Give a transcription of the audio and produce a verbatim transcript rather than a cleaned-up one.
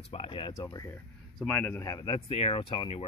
Spot. Yeah, it's over here. So mine doesn't have it. That's the arrow telling you where.